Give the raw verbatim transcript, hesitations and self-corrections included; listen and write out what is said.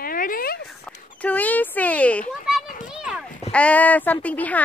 There it is. Too easy. What about in here? เออ something behind.